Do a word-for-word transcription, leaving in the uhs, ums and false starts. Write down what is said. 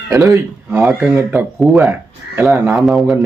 Hello ஆக்கங்கட்ட கூவை எல்லாம் நான் தான் உங்கள்.